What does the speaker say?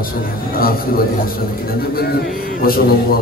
Hasanah fil akhirati hasanah wa qina adzabannar. Wa sallallahu.